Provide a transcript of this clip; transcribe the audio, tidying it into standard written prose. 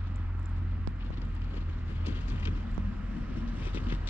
(no speech)